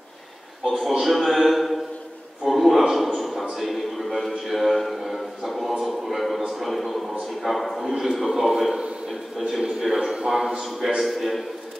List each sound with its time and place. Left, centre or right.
0.7 s a man's voice: centre
2.4 s a sound: centre
7.4 s a man's voice: centre
11.0 s a man's voice: centre